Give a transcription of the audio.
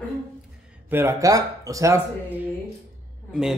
Pero acá, o sea, me